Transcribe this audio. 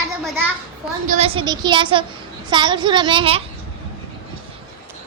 તો બધા ફોન જોવે છે, દેખી રહ્યા છો. સાગર શું રમે હે?